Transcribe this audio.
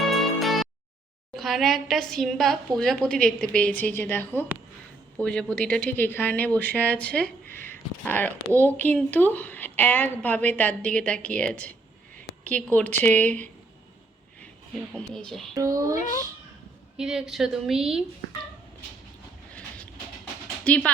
ওখানে একটা সিম্বা প্রজাপতি দেখতে পেয়েছে, এই যে দেখো প্রজাপতিটা ঠিক এখানে বসে আছে, আর ও কিন্তু একভাবে তার দিকে তাকিয়ে আছে, কি করছে এরকম। এই যে কি দেখছো তুমি? তুই?